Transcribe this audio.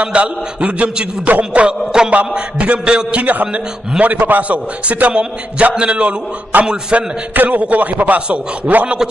Daal lu jëm ci doxum ko kombaam diggante ki nga xam ne moo di Papa Sow. Siteu moom jàpp na ne loolu amul fenn, kenn waxu ko waxi Papa Sow, wax na ko.